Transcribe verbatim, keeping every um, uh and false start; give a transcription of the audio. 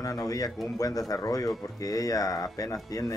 Una novilla con un buen desarrollo porque ella apenas tiene.